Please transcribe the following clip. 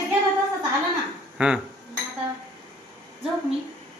गेला तसाच आला ना. हां. मग आता जाऊ का मी?